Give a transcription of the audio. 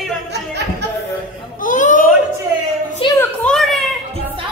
Ooh, she recorded.